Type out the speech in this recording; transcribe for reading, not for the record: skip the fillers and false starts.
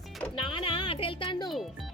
నానా అటు వెళ్తాండు.